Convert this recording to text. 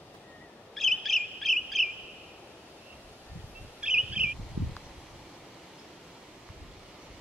(no speech)